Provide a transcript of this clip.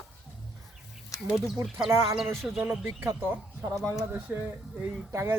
মধুপুর থানা আনারসের জন্য বিখ্যাত, সারা বাংলাদেশে এই টাঙ্গাইল।